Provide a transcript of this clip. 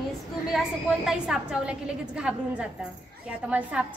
तुम्ही असं कोणताही साप चावला की लगेच घाबरून जाता की आता मला साप.